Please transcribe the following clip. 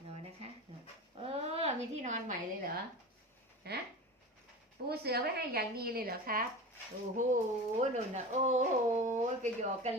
นอนนะคะ เออ มีที่นอนใหม่เลยเหรอ ฮะ ปูเสือไว้ให้อย่างดีเลยเหรอครับ โอ้โห นุ่นนะโอ้โหไปหยอกกัน